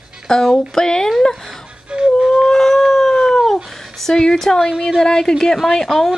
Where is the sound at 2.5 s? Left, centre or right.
Centre.